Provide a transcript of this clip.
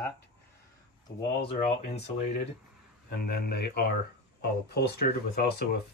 The walls are all insulated, and then they are all upholstered with also a